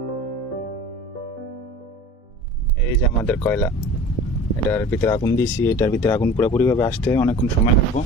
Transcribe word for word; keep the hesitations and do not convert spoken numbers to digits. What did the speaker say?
এই যে আমাদের কয়লা, এটার ভিতরে আগুন দিয়েছি, এটার ভিতরে আগুন পুরোপুরিভাবে আসতে অনেকক্ষণ সময় লাগবে।